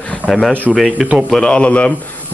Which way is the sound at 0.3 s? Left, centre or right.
Centre.